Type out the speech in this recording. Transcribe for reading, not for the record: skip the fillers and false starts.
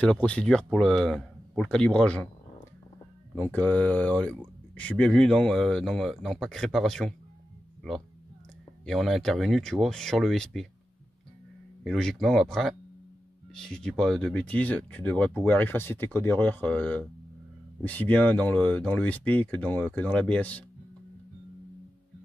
C'est la procédure pour le calibrage. Donc je suis bienvenu dans pack réparation. Là. Et on a intervenu, tu vois, sur le SP. Et logiquement, après, si je dis pas de bêtises, tu devrais pouvoir effacer tes codes d'erreur aussi bien dans le SP que dans l'ABS.